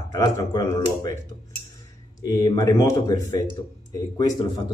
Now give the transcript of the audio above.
Tra l'altro ancora non l'ho aperto. E Maremoto perfetto. E questo l'ho fatto